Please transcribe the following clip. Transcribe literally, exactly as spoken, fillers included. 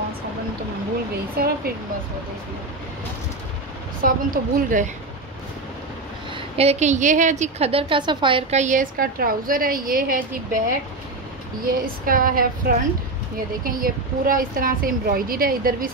साबुन तो मैं भूल गई सर, फिर बस हो गई, साबुन तो भूल गए। ये देखें, ये है जी खदर का सफ़ायर का, ये इसका ट्राउज़र है, ये है जी बैक, ये इसका है फ्रंट। ये देखें, ये पूरा इस तरह से एम्ब्रॉयडर्ड है, इधर भी।